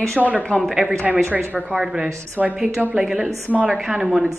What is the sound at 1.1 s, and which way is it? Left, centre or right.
A woman's voice, centre.